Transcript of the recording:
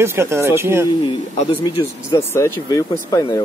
Mesmo que a Teneré Só tinha? Que a 2017 veio com esse painel.